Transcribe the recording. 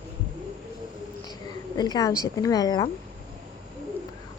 അതിലേക്ക് ആവശ്യത്തിന് വെള്ളം.